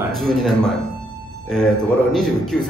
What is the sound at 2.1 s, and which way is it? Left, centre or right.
Speech, centre.